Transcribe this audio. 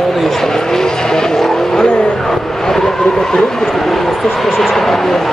Ale Adrian Rubek również tutaj jest coś troszeczkę tam.